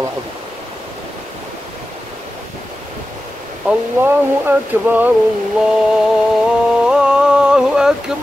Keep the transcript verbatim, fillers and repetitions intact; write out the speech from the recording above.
الله أكبر الله أكبر.